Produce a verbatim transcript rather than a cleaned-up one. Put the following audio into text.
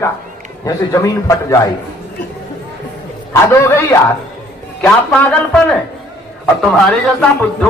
जैसे जमीन फट जाएगी। हद हो गई यार, क्या पागलपन है। और तुम्हारे जैसा बुद्धू।